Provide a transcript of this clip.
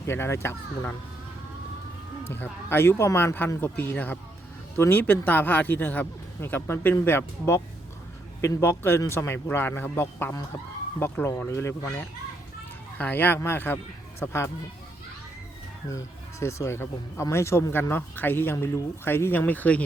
เหรียญอาณาจักรฟูนัน นี่ครับอายุประมาณ1,000กว่าปีนะครับ ตัวนี้เป็นตาพระอาทิตย์นะครับนี่ครับมันเป็นแบบบล็อก เป็นบล็อกเกินสมัยโบราณนะครับบล็อกปั๊มครับบล็อกหล่อหรืออะไรประมาณนี้ หายากมากครับ สภาพนี้ นี่สวยๆครับผมเอามาให้ชมกันเนาะใครที่ยังไม่รู้ใครที่ยังไม่เคยเห็น